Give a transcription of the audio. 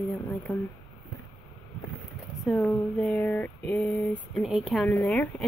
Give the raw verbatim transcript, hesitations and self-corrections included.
Don't like them. So there is an eight count in there.